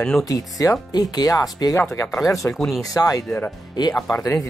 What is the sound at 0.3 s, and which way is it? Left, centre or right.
Speech, left.